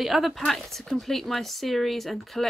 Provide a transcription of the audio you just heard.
The other pack to complete my series and